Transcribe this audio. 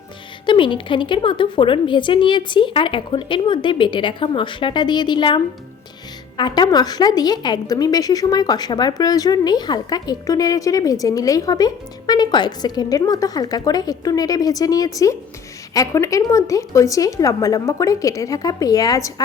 তো মিনিট খানিকের মতো ফোড়ন ভেজে নিয়েছি আর এখন এর মধ্যে বেটে রাখা মশলাটা দিয়ে দিলাম। বাটা মশলা দিয়ে একদমই বেশি সময় কষাবার প্রয়োজন নেই, হালকা একটু নেড়ে চেড়ে ভেজে নিলেই হবে। মানে কয়েক সেকেন্ডের মতো হালকা করে একটু নেড়ে ভেজে নিয়েছি। এখন এর মধ্যে ওই যে লম্বা লম্বা করে কেটে রাখা পেঁয়াজ।